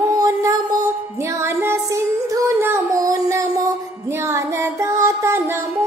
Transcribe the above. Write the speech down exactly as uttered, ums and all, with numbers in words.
ನಮೋ ಜ್ಞಾನ ಸಿಂಧು ನಮೋ ನಮೋ ಜ್ಞಾನದಾತ ನಮೋ.